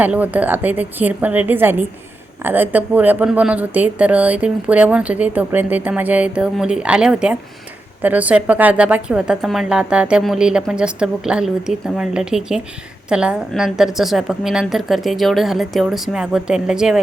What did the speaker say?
झालं होतं. आता इथं खीर पण रेडी झाली. आता इथं पुऱ्या पण बनवत होते. तर इथे मी पुऱ्या बनवत होते तोपर्यंत इथं माझ्या इथं मुली आल्या होत्या. तर स्वयंपाक अर्धा बाकी होता. तर म्हटलं आता त्या मुलीला पण जास्त भूक लागली होती, तर म्हटलं ठीक आहे चला, नंतरचा स्वयंपाक मी नंतर करते, जेवढं झालं तेवढंच मी अगोदर त्यांना जेवायला.